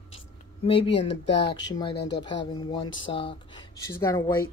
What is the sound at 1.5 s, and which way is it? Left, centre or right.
Speech, centre.